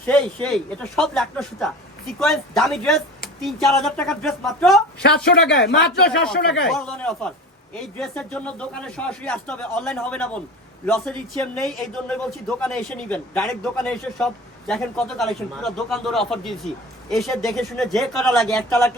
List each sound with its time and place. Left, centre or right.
0.0 s a man's voice: centre
5.0 s speech: left
6.1 s a man's voice: centre